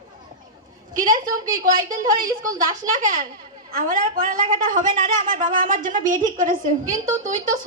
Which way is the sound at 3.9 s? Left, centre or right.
Right.